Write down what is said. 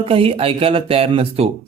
काही ऐकायला तयार नसतो.